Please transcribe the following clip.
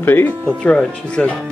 That's right. She said,